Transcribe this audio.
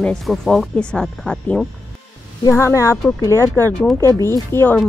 मैं इसको फोर्क के साथ खाती हूँ। यहाँ मैं आपको क्लियर कर दूँ कि बीफ की और